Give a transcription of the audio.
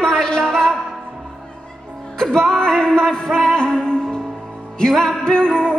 My lover, goodbye, my friend. You have been the